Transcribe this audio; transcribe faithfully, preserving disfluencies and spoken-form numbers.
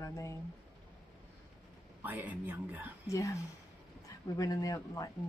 I mean? I am younger. Yeah. We went in there like.